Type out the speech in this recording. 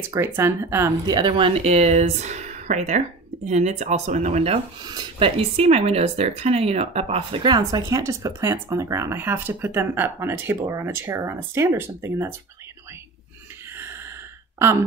It's great sun. The other one is right there, and it's also in the window. But you see my windows, they're kind of, you know, up off the ground, so I can't just put plants on the ground. I have to put them up on a table or on a chair or on a stand or something, and that's really annoying.